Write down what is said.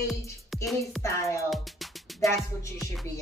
Age, any style, that's what you should be.